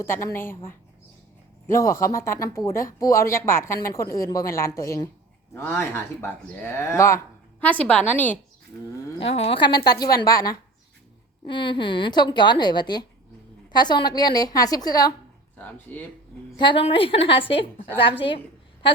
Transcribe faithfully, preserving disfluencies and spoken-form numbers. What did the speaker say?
ตัดน้ำแน่วะ ล่อเขามาตัดน้ำปูเด้อปูเอาจากบาทคันแม่นคนอื่นบ่แม่นหลานตัวเอง น้อยห้าสิบบาทแล้ว บ่ห้าสิบบาทนะนี่ อืม โอ้โหคันแม่นตัดอยู่วันบะนะ อือหือส่งจอนเหรอวะติ ถ้าส่งนักเรียนเด้ห้าสิบคือเอา สามสิบ ถ้าส่งนักเรียนห้าสิบสามสิบ ถ้า